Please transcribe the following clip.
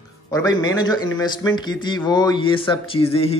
और भाई मैंने जो इन्वेस्टमेंट की थी वो ये सब चीज़ें ही।